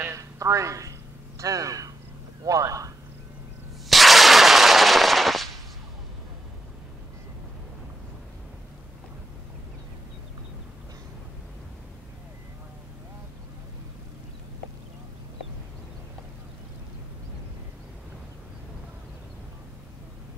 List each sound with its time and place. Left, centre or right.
0.0 s a sound: right
1.4 s speech: right
3.9 s gunshot: centre